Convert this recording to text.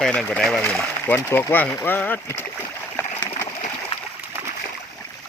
ค่อยนั่นปานใดว่ามื้อนี้ฝนตกว่าวัด